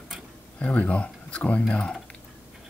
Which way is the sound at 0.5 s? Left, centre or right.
Left.